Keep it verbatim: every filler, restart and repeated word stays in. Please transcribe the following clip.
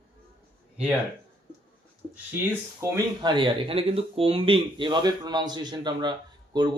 Hair. She is combing her hair. এখানে কিন্তু combing এভাবে প্রোনাউন্সিয়েশনটা আমরা করব।